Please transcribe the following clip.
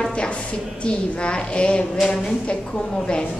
Parte affettiva è veramente commovente.